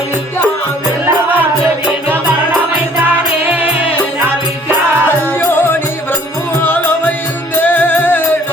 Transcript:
అయ్యో నీ బ్రతుకు ఆగమైందే.